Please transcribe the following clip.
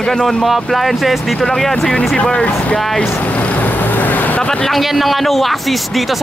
Ganon, mga appliances, dito lang yan sa Unici Birds, guys. Tapat lang yan ng ano, Oasis dito sa